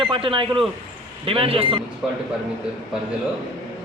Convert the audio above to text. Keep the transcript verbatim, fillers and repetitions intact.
Party నాయకులు demand చేస్తున్నారు. Municipality పరిమితి పరిధిలో.